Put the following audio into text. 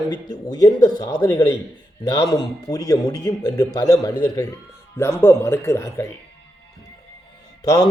ஆரம்பித்து உயர்ந்த சாதனைகளை நாமும் புரிய முடியும் என்று பல மனிதர்கள் நம்ப மறுக்கிறார்கள்.